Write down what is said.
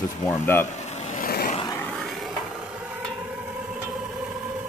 It's warmed up.